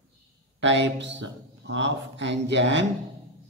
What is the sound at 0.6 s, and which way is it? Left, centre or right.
A man's voice, right.